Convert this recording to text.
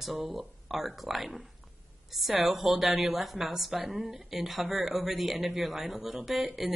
ArcLine. So hold down your left mouse button and hover over the end of your line a little bit, and